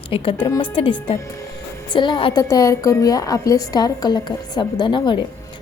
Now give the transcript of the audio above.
एकत्र मस्त दिसतात. चला आता तयार करूया आपले स्टार कलाकार साबुदाणा वडे.